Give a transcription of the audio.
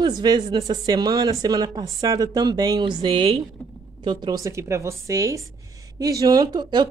Duas vezes nessa semana, semana passada também usei, que eu trouxe aqui pra vocês. E junto eu